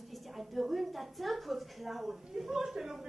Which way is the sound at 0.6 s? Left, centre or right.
Centre.